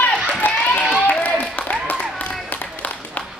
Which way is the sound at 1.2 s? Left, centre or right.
Left.